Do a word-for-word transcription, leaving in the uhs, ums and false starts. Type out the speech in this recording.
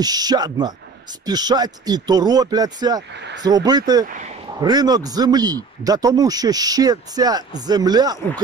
Щадно спішать і торопляться зробити ринок землі. Да тому що ще ця земля.